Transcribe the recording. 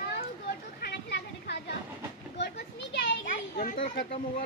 गोट को खाना खिला कर दिखा जाओ, गोट कुछ नहीं कहेगी। जंतर खत्म हुआ।